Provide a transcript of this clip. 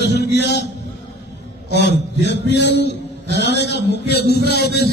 किया और जेपीएल कराने का मुख्य दूसरा उद्देश्य।